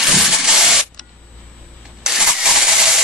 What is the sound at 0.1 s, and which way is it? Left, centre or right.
Spray, centre.